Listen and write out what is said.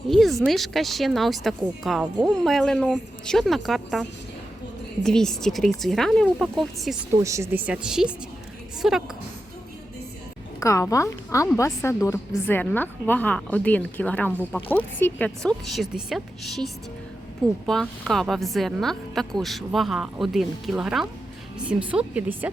І знижка ще на ось таку каву мелену, чорна карта. 230 грамів в упаковці 166,40. Кава Амбасадор в зернах, вага 1 кг в упаковці 566. Пупа кава в зернах, також вага 1 кг 750.